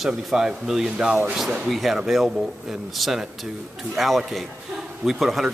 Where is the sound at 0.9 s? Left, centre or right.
Right.